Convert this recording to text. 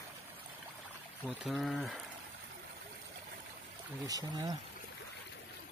Water irrigation है।